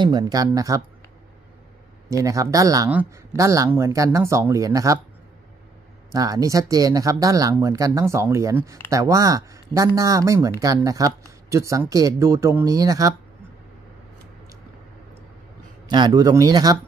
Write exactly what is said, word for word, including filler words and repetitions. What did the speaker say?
เหมือนกันนะครับ นี่นะครับด้านหลังด้านหลังเหมือนกันทั้งสองเหรียญนะครับ อ่านี่ชัดเจนนะครับด้านหลังเหมือนกันทั้งสองเหรียญแต่ว่าด้านหน้าไม่เหมือนกันนะครับจุดสังเกตดูตรงนี้นะครับ อ่าดูตรงนี้นะครับ